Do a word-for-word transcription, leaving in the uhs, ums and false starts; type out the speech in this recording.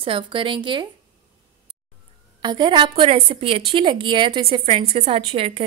सर्व करेंगे। अगर आपको रेसिपी अच्छी लगी है तो इसे फ्रेंड्स के साथ शेयर करें।